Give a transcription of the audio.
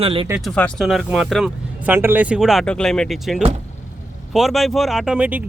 Latest ఫార్చునర్కి మాత్రం central AC కూడా auto climate ఇచ్చిండు. 4x4 automatic.